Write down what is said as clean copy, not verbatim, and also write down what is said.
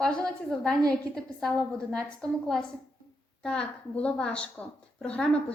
Схоже на ті завдання, які ти писала в 11 класі? Так, було важко. Програма.